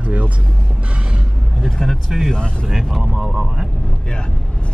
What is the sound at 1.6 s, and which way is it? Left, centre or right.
Speech, centre.